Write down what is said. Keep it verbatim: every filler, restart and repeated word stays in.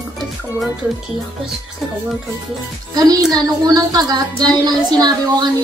It's like a real tortilla. It's, it's like a real tortilla. Kanina, nung unang kagat, gaya ng sinabi ko kanina,